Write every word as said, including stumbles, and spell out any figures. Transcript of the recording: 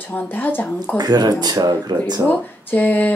저한테 하지 않거든요. 그렇죠, 그렇죠. 그리고 제